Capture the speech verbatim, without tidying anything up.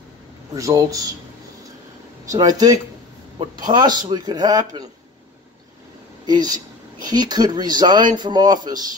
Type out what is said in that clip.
Results. So I think what possibly could happen is he could resign from office.